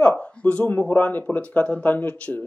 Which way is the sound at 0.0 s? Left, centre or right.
Centre.